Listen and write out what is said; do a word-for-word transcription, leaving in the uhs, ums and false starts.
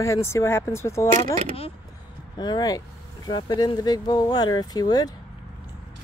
Go ahead and see what happens with the lava. Mm-hmm. All right, drop it in the big bowl of water if you would.